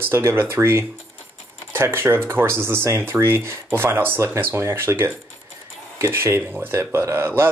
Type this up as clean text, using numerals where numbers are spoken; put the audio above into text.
Still give it a 3. Texture, of course, is the same 3. We'll find out slickness when we actually get shaving with it. But